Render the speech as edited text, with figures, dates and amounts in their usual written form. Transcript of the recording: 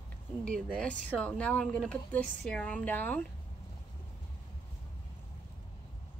Do this. So now I'm going to put this serum down.